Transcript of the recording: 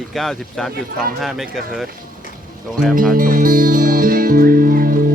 93.25 เมกะเฮิรตซ์โรงแรมผาสุก